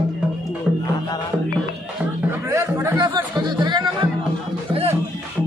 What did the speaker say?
Photographers కొంచెం తిరగండి అమ్మా.